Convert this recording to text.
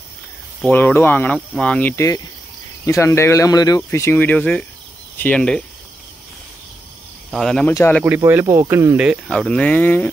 പോളറോഡ് വാങ്ങണം. വാങ്ങിയിട്ട് ഈ സൺഡേകളിൽ നമ്മളൊരു ഫിഷിംഗ് വീഡിയോസ് ചെയ്യുന്നുണ്ട്. സാധാരണ നമ്മൾ ചാലക്കുടി പോയാൽ പോക്കുണ്ട്. അവിടുന്ന്.